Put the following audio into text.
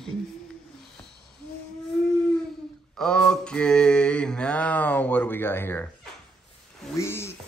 Okay, now what do we got here? We